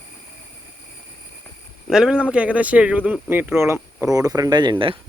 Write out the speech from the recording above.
നിലവിൽ നമുക്ക് ഏകദേശം 70 മീറ്ററോളം റോഡ് ഫ്രണ്ടേജ് ഉണ്ട്.